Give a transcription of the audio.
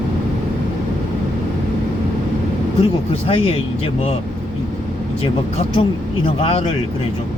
그리고 그 사이에 이제 뭐 각종 인허가를 그래 좀.